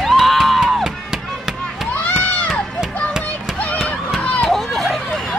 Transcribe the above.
Oh my God.